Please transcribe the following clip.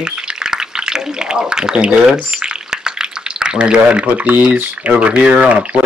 Looking good. We're going to go ahead and put these over here on a plate.